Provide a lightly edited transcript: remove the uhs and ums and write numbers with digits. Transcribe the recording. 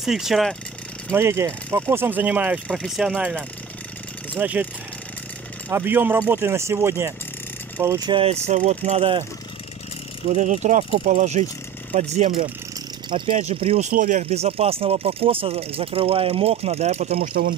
Вчера, смотрите, покосом занимаюсь профессионально. Значит, объем работы на сегодня получается, вот надо вот эту травку положить под землю. Опять же, при условиях безопасного покоса закрываем окна, да, потому что вон.